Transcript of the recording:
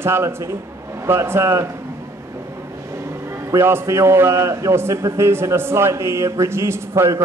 But we ask for your sympathies in a slightly reduced program.